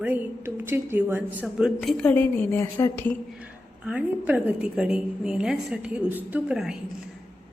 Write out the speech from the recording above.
तुमचे जीवन समृद्धीकडे नेण्यासाठी आणि प्रगतीकडे नेण्यासाठी उत्सुक राहील.